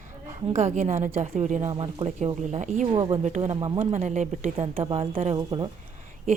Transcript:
ಹಾಗಾಗಿ ನಾನು ಜಾಸ್ತಿ ವೀಡಿಯೋನ ಮಾಡ್ಕೊಳ್ಳೋಕ್ಕೆ ಹೋಗಲಿಲ್ಲ. ಈ ಹೂವು ಬಂದುಬಿಟ್ಟು ನಮ್ಮ ಅಮ್ಮನ ಮನೆಯಲ್ಲೇ ಬಿಟ್ಟಿದ್ದಂಥ ಬಾಲ್ದಾರ ಹೂಗಳು.